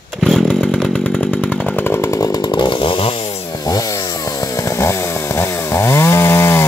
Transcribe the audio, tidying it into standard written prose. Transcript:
(no speech)